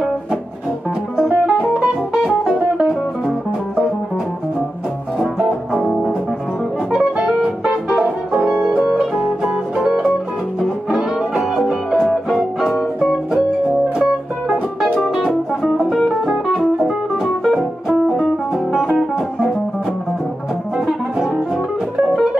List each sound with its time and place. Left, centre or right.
1.1 s music: centre
5.2 s music: centre
7.2 s music: centre
15.6 s music: centre
20.7 s music: centre